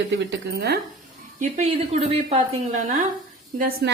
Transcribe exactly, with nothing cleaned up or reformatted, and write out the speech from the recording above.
சேர்த்து விட்டுக்குங்க. இப்போ இது கூடவே பார்த்தீங்களான்னா இந்த.